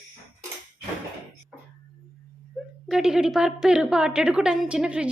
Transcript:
ಗಡಿ ಗಡಿ ಪರ್ಪೆರು ಪಾಟೆಡು ಕೂಡ ಅಂಚಿನ ಫ್ರಿಜ್.